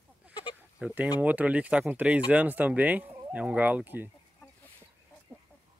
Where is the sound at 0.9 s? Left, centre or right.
Centre.